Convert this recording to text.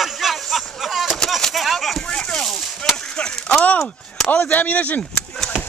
Out the window. Oh, all his ammunition.